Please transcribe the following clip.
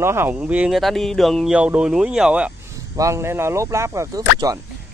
Nó hỏng vì người ta đi đường nhiều, đồi núi nhiều ấy ạ. Vâng, nên là lốp láp là cứ phải chuẩn.